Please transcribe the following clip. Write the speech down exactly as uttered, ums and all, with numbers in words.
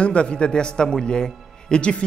A vida desta mulher, edificando.